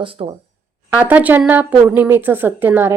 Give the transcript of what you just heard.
असतो. आता ज्यांना पौर्णिमेचं सत्यनारायण.